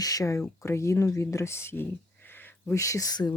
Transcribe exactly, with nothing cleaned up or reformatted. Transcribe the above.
Захищаю Україну від Росії. Вищі сили.